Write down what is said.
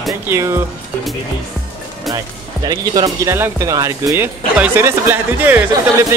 Thank you. Right. Sekejap lagi kita orang pergi dalam, kita tengok harga ya. Toys R Us sebelah tu je. So kita boleh.